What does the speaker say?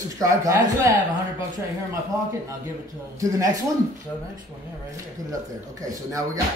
Subscribe, comment. Actually, I have $100 right here in my pocket, and I'll give it to To the next one? To the next one, yeah, right here. Put it up there. Okay, so now we got.